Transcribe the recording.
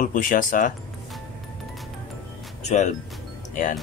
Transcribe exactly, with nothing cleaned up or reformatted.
Po siya sa twelve. Ayan.